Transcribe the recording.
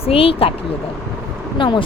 সেই কাটিয়ে দেয়। নমস্কার।